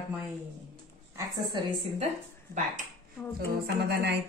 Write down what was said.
My accessories in the bag. So ಸಮಾಧಾನ ಆಯ್ತು.